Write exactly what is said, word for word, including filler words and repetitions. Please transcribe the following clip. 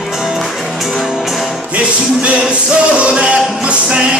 Guess you better slow that Mustang.